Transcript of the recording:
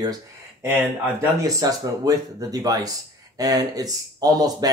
Years, and I've done the assessment with the device, and it's almost bang.